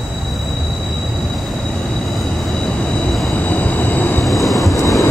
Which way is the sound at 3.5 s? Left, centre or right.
Centre.